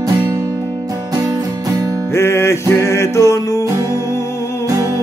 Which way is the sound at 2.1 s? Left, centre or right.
Left.